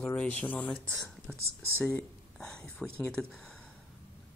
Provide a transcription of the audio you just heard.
On it. Let's see if we can get it.